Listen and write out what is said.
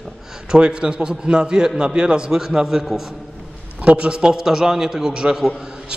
Człowiek w ten sposób nabiera złych nawyków poprzez powtarzanie tego grzechu.